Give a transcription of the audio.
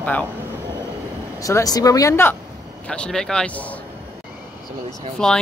About. So let's see where we end up. Catch you in a bit, guys. Some of these houses. Flying.